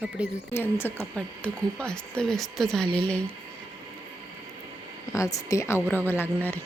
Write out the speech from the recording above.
कपडे धुते. यांचं कपाट तर खूप अस्तव्यस्त झालेलं आहे, आज ते आवरावं लागणार आहे.